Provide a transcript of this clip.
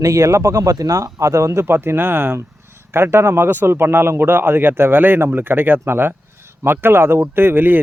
இன்றைக்கி எல்லா பக்கம் பார்த்திங்கன்னா அதை வந்து பார்த்திங்கன்னா கரெக்டான மகசூல் பண்ணாலும் கூட அதுக்கேற்ற விலை நம்மளுக்கு கிடைக்காதனால மக்கள் அதை விட்டு வெளியே.